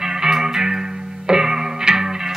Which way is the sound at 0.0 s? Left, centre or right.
Centre.